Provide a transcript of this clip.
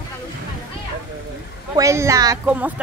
Pues cómo está.